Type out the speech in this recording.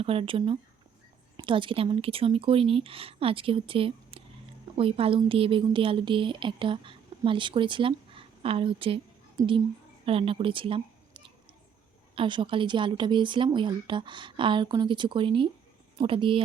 করার জন্য। তো আজকে তেমন কিছু আমি করিনি। আজকে হচ্ছে ওই পালং দিয়ে, বেগুন দিয়ে, আলু দিয়ে একটা মালিশ করেছিলাম, আর হচ্ছে ডিম রান্না করেছিলাম। আর সকালে যে আলুটা ভেজেছিলাম ওই আলুটা আর কোনো কিছু করিনি, ওটা দিয়ে।